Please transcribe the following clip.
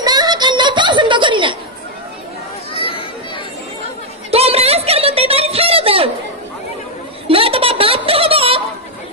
না কান্না পছন্দ করি না। তোমরা আজকের মধ্যে বাড়ি ছেড়ে দাও, নয়তো বা বাধ্য হবো।